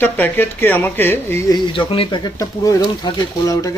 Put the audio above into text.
একটা প্যাকেটকে আমাকে এই যখন এই প্যাকেটটা পুরো এরকম থাকে খোলা, ওটাকে।